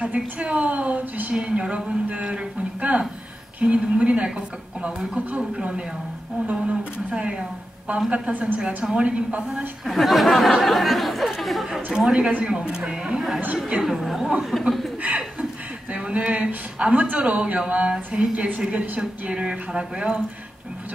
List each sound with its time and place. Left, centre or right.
0.0 s speech: right
1.3 s a woman's voice: centre
9.8 s speech: centre
12.1 s speech: right; by 14.7 s centre
15.0 s chuckle: right
15.9 s speech: right